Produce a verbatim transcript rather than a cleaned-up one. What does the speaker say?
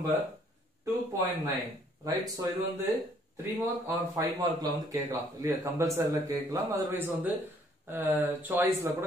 Two point nine, right? So இது வந்து three mark R five மார்க்ல வந்து கேட்கலாம் இல்லையா? கம்பல்சரியில கேட்கலாம், அதர்வைஸ் வந்து சாய்ஸ்ல கூட.